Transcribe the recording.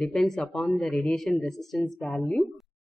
Depends upon the radiation resistance value.